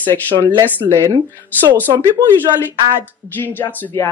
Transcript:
Section, let's learn. So some people usually add ginger to their